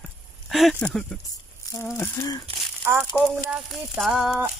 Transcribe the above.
Akong nakita.